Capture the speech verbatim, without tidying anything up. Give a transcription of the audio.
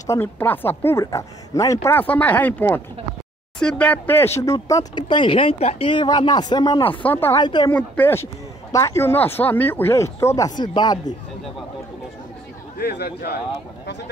Estamos em praça pública, não é em praça, mas é em ponte. Se der peixe do tanto que tem gente aí, vai na Semana Santa vai ter muito peixe. Tá aí o nosso amigo gestor da cidade. Reservatório do nosso município, muita água, né?